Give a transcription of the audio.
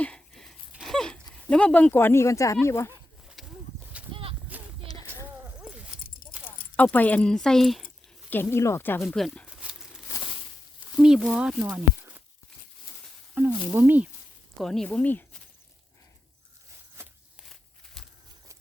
เดี๋ยวมาเบิ่งก่อนนี่ก่อนจ้ามีบ่ เอาไปอันใส่แกงอีหลอกจ้าเพื่อนๆ มีบ่นอนนี่ เอาหน่อยบ่มีก่อนนี่บ่มี